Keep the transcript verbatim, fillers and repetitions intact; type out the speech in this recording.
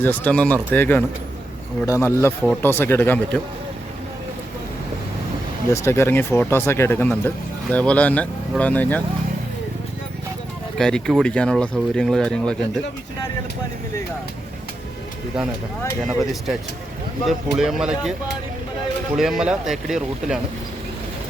Just ഒന്ന് നിർത്തിയേക്കാണ്. ഇവിടെ നല്ല ഫോട്ടോസൊക്കെ എടുക്കാൻ പറ്റും. ജസ്റ്റൊക്കെ ഇറങ്ങി ഫോട്ടോസൊക്കെ എടുക്കുന്നുണ്ട്. അതേപോലെ തന്നെ ഇവിടെ വന്നു കഴിഞ്ഞാൽ കരിക്ക് കുടിക്കാനുള്ള സൗകര്യങ്ങൾ കാര്യങ്ങളൊക്കെ ഉണ്ട്. ഇതാണ് കേട്ടോ ഗണപതി സ്റ്റാച്ചു. ഇത് പുളിയന്മലയ്ക്ക് പുളിയന്മല തേക്കടി റൂട്ടിലാണ്.